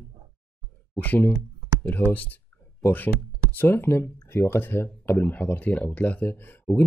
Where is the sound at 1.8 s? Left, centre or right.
Left.